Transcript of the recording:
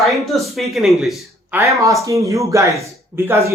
Trying to speak in English. I am asking you guys because you